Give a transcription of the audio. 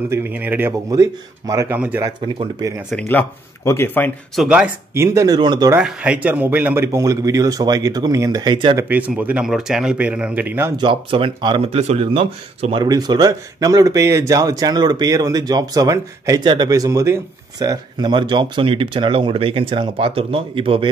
நீங்கள் நேரடியாக போகும்போது மறக்காமல் ஜெராக்ஸ் பண்ணி கொண்டு போயிருங்க, சரிங்களா? Okay, fine. So guys, இந்த நிறுவனத்தோட HR mobile number இப்போ உங்களுக்கு வீடியோவில் ஷோ ஆகிட்டு இருக்கும். நீங்கள் இந்த ஹெச்ஆர்ட்ட பேசும்போது நம்மளோட சேனல் பேர் என்னன்னு கேட்டிங்கன்னா ஜாப் 7 ஆரம்பத்தில் சொல்லியிருந்தோம். ஸோ மறுபடியும் சொல்கிறேன், நம்மளோட பெயர் சேனலோட பெயர் வந்து ஜாப் 7. ஹெச்ஆர்ட்ட பேசும்போது சார் இந்த மாதிரி ஜாப் 7 யூடியூப் சேனலில் உங்களோட வேகன்சி நாங்கள் பார்த்துருந்தோம், இப்போ.